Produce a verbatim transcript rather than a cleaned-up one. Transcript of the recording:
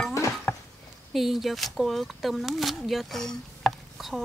នេះយើងយកគល់ខ្ទឹមហ្នឹងយកទៅខ។